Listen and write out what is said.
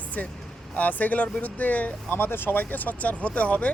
আসছে, সেগুলোর বিরুদ্ধে আমাদের সবাইকে সোচ্চার হতে হবে।